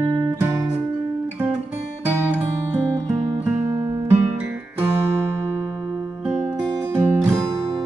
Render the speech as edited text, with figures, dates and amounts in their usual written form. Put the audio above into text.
(no speech)